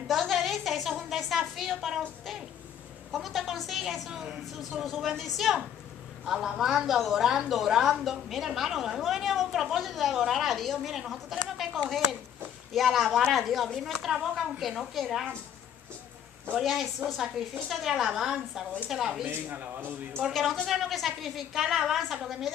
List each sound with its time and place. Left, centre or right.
0.1 s a sound: centre
3.1 s a woman's voice: centre
16.6 s a woman's voice: centre
19.5 s a man's voice: right
20.6 s a woman's voice: centre